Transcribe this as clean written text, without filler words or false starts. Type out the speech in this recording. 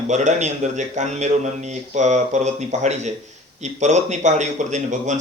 બરડાની અંદર જે કાનમેરો નામની એક પર્વતની પહાડી છે, એ પર્વતની પહાડી ઉપર જઈને ભગવાન.